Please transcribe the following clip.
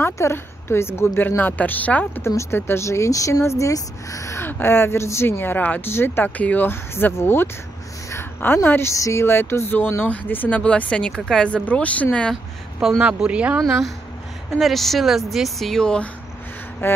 То есть губернаторша, потому что это женщина здесь, Вирджиния Раджи, так ее зовут. Она решила эту зону, здесь она была вся никакая заброшенная, полна бурьяна. Она решила здесь ее